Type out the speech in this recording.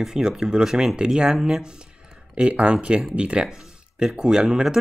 Infinito più velocemente di n e anche di 3. Per cui al numeratore